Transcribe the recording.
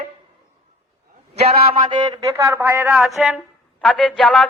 যারা আমাদের বেকার ভাইয়েরা আছেন তাদের জ্বালা।